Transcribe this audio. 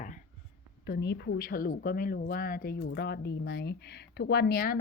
ตัวนี้ภูฉลุก็ไม่รู้ว่าจะอยู่รอดดีไหม ทุกวันนี้